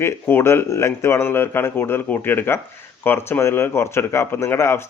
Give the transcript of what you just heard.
കൂടുതൽ ലെങ്ത്ത് വേണമെന്നുള്ളവർക്കാണ് കൂടുതൽ കൂട്ടിയെടുക്കാം, കുറച്ച് മതിയുള്ളവർ കുറച്ചെടുക്കാം. അപ്പോൾ നിങ്ങളുടെ ആവശ്യത്തിന്.